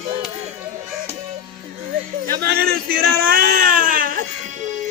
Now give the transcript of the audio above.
என் மகனு சீராரா.